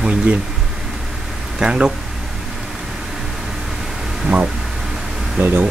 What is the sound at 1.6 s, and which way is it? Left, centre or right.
Speech, centre.